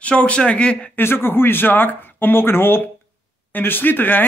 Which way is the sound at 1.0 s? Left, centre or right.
Left.